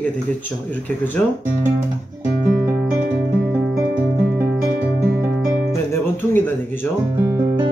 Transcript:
되겠죠. 이렇게, 그죠? 네 번 퉁긴다는 얘기죠.